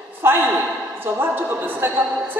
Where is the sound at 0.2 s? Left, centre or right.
Right.